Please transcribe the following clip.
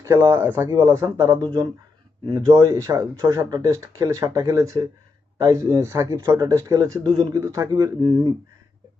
খেলা সাকিব আল হাসান, তারা দুজন, জয় 6-7টা টেস্ট খেলে 7টা খেলেছে, তাই সাকিব 6টা টেস্ট খেলেছে, দুজন কিন্তু সাকিবের।